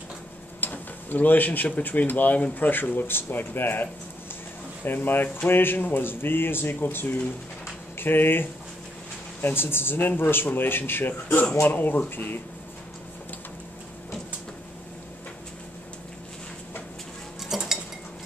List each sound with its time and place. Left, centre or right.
0.6 s speech: left
17.5 s cutlery: centre